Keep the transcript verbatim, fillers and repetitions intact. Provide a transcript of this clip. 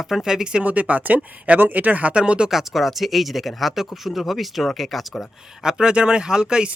জাফরান ফ্যাব্রিক্সের মধ্যে পাচ্ছেন এবং এটার হাতার মধ্যেও কাজ করা আছে। এই যে দেখেন, হাতে খুব সুন্দরভাবে স্টোন ওয়ার্কের কাজ করা। আপনারা যারা মানে হালকা।